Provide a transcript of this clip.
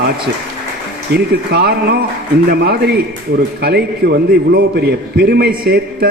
ஆச்சு. இதுக்கு காரணம் இந்த மாதிரி ஒரு கலைக்கு வந்து இவ்வளோ பெரிய பெருமை சேர்த்த.